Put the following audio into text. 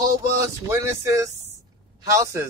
Jehovah's Witnesses houses.